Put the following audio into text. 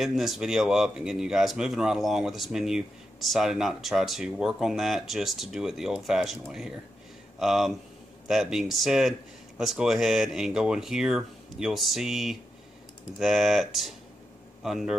Getting this video up and getting you guys moving right along with this menu, decided not to try to work on that, just to do it the old-fashioned way here. That being said, let's go ahead and go in here. You'll see that under